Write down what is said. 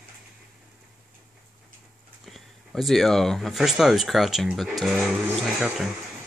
Why is he? Oh, I first thought he was crouching, but he wasn't crouching.